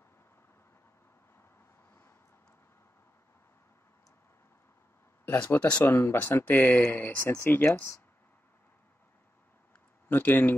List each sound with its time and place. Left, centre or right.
5.4 s speech: centre
5.9 s speech: left
7.2 s speech: left
10.0 s speech: left